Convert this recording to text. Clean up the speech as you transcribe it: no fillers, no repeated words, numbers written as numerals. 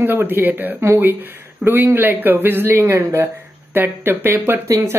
The theater movie doing like whistling and that paper things.